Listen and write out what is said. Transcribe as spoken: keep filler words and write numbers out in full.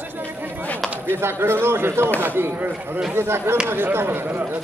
Empieza Cronos, estamos aquí. Empieza Cronos, estamos aquí.